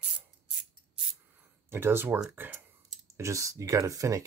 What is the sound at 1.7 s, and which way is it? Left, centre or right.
Speech, right.